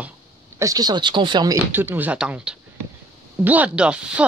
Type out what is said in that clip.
Est-ce que ça va-tu confirmer toutes nos attentes? What the fuck?